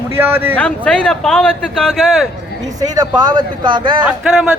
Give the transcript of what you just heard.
முடியாது. நாம் செய்த பாவத்துக்காக, நீ செய்த பாவத்துக்காக, அக்கிரம.